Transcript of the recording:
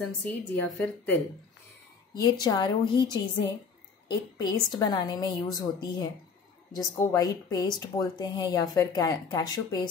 Seeds या फिर तिल। ये चारों ही चीज़ें एक पेस्ट बनाने में यूज़ होती है, जिसको वाइट पेस्ट बोलते हैं या फिर कैशू पेस्ट।